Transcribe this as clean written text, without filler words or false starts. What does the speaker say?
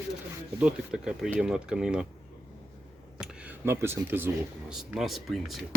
На дотик така приємна тканина. Напис МТЗОК у нас на спинці.